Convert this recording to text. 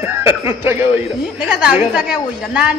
Arutage ũira. Nĩgetha arutage ũira na.